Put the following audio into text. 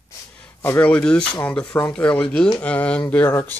of LEDs on the front LED, and they are